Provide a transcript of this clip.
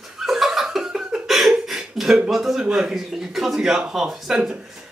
No, what doesn't work is you're cutting out half your sentence.